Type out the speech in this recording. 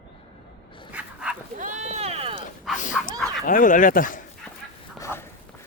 아이고, 난리 났다.